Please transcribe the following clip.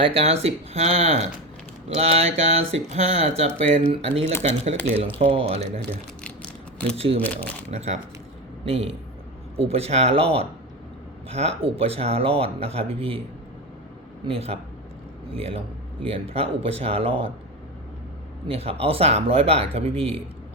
รายการ15รายการ15จะเป็นอันนี้ละกันเขาเรียกเหรียญหลวงพ่ออะไรนะเดี๋ยว นึกชื่อไม่ออกนะครับ นี่ อุปชารอด พระอุปชารอดนะครับพี่ๆนี่ครับ เหรียญพระอุปชารอด เนี่ยครับเอา300 บาทครับพี่ๆ